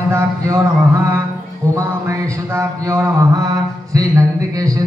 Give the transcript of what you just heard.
నమః. ఉమామహేశ్వరాభ్యో నమః. శ్రీ నందికేశ్వర.